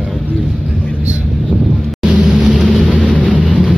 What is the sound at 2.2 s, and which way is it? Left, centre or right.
Vehicle, right.